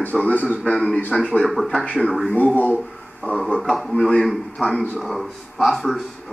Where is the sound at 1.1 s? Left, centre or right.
Centre.